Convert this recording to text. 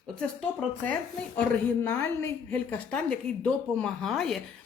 Оце 100-процентний оригінальний гель-каштан, який допомагає.